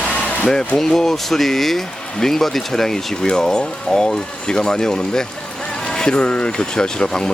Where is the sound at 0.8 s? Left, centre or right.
Centre.